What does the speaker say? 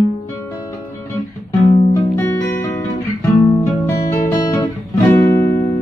(no speech)